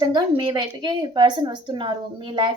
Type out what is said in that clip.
మీ వైపుకి ఈ పర్సన్ వస్తున్నారు. మీ లైఫ్.